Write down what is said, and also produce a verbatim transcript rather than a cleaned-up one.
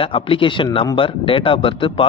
Application number, date of birth.